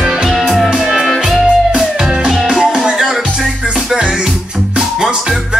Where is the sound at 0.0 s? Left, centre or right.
Centre.